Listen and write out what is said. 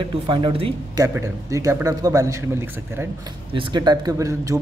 To find out the capital. तो ये capital आपको बैलेंस शीट में लिख सकते हैं, राइट। तो इसके टाइप के ऊपर जो।